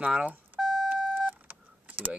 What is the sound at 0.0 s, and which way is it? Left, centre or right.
Speech, right.